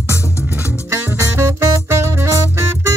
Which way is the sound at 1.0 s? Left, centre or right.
Right.